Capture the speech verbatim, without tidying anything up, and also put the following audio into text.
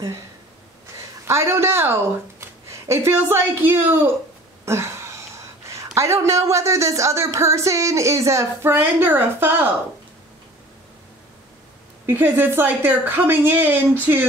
I don't know. It feels like you, I don't know whether this other person is a friend or a foe. Because it's like they're coming in to